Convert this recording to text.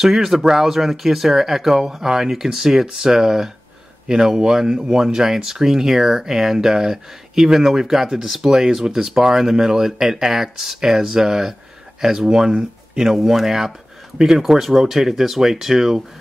So here's the browser on the Kyocera Echo, and you can see it's you know, one giant screen here, and even though we've got the displays with this bar in the middle, it acts as one, you know, one app. We can of course rotate it this way too.